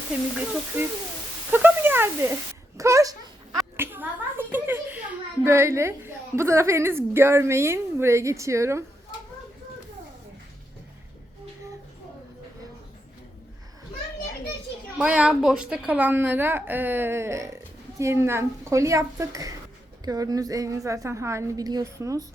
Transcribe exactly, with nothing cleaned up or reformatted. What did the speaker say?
Temizliğe çok büyük. Kaka mı geldi? Koş. Böyle. Bu tarafı henüz görmeyin. Buraya geçiyorum. Bayağı boşta kalanlara e, yeniden koli yaptık. Gördüğünüz evin zaten halini biliyorsunuz.